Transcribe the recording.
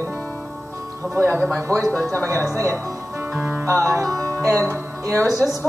Hopefully I'll get my voice by the time I gotta sing it. And you know, it's just